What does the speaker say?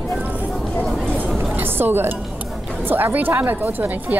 So good. So every time I go to an IKEA,